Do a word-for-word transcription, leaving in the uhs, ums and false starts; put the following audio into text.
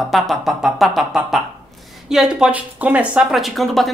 Pá, pá, pá, pá, pá, pá, pá, pá. E aí tu pode começar praticando batendo.